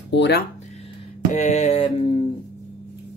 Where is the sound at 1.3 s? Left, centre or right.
Left.